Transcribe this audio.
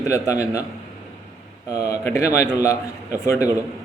എത്താമെന്ന കഠിനമായിട്ടുള്ള എഫേർട്ടുകളും.